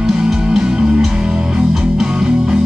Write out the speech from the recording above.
(no speech)